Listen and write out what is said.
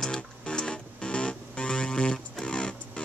(no speech)